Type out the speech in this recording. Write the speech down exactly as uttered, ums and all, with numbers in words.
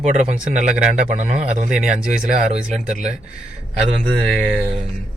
போடுற ஃபங்க்ஷன் நல்லா கிராண்டாக பண்ணணும். அது வந்து இனி அஞ்சு வயசுல ஆறு வயசுலன்னு தெரில. அது வந்து.